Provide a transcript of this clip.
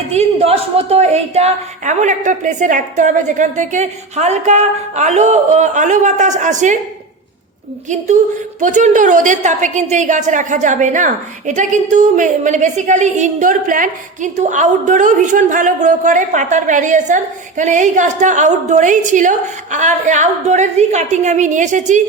দিন 10 মতো এইটা এমন একটা প্লেসে রাখতে হবে যেখান থেকে হালকা আলো বাতাস আসে, কিন্তু প্রচণ্ড রোদের তাপে কিন্তু এই গাছ রাখা যাবে না। এটা কিন্তু মানে basically indoor plant, কিন্তু আউটডোরেও ভীষণ ভালো গ্রো করে, পাতার ভ্যারিয়েশন। কারণ এই গাছটা আউটডোরেই ছিল, আর আউটডোরেরই কাটিং আমি নিয়ে এসেছি।